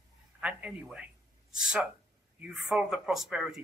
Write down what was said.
And anyway, so you follow the prosperity